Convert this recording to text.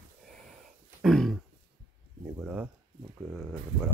Mais voilà, donc voilà.